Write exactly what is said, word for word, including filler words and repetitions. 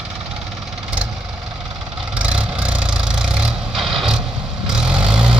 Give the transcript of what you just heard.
(no speech)